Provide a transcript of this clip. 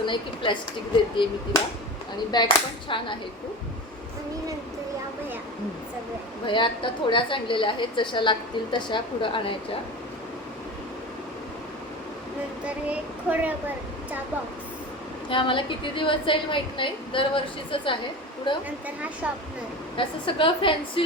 नाही की प्लॅस्टिक देते मी तिला. आणि बॅग पण छान आहे खूप. आणि नंतर या वह्या सगळ्या. वह्या आत्ता थोड्याच आणलेल्या आहेत, जशा लागतील तशा पुढं आणायच्या. नंतर हे खोडरबरचा बॉक्स. हे आम्हाला किती दिवस जाईल माहीत नाही, दरवर्षीच आहे. पुढं? नंतर हा शॉर्पनर. असं सगळं फॅन्सी.